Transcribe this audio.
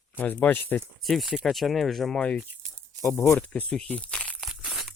Ось бачите, ці всі качани вже мають обгортки сухі.